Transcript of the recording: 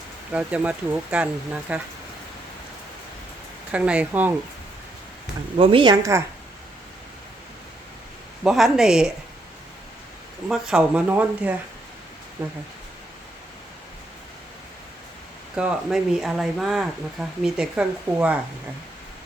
เราจะมาถูกันนะคะ ข้างในห้อง บ่มีหยังค่ะ บ่ทันได้ มาเข้ามานอนเถอะ นะคะ ก็ไม่มีอะไรมากนะคะ มีแต่เครื่องครัวนะคะ